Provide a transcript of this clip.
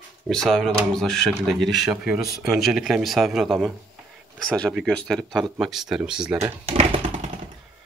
Misafir odamıza şu şekilde giriş yapıyoruz. Öncelikle misafir odamı kısaca bir gösterip tanıtmak isterim sizlere.